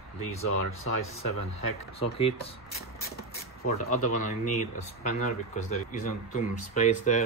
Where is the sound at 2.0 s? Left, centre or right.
Centre.